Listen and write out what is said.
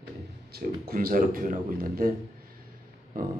지금 군사로 표현하고 있는데.